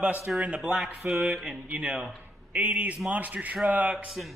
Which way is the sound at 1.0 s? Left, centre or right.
Centre.